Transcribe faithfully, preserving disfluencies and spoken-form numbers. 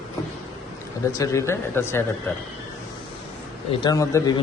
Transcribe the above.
এটা হচ্ছে রিলে, এটা হচ্ছে অ্যাডাপ্টার। এটার মধ্যে বিভিন্ন।